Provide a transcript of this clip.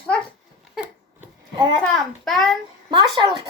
Evet. Tamam ben Maşallah.